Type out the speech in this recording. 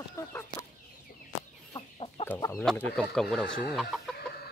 Còn ẩm lên cái cong cong của đầu xuống nha.